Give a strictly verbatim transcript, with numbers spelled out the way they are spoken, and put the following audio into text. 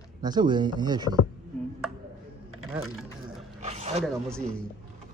Na sɛ wei ɛnyɛ hwee. Na adɛn na ɔmo sɛ yɛ yi?